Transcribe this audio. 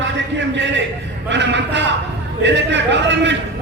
రాజకీయం చేయలే. మనమంతా ఏదైతే గవర్నమెంట్.